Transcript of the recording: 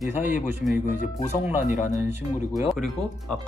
이 사이에 보시면 이건 이제 보성란이라는 식물이고요. 그리고 아까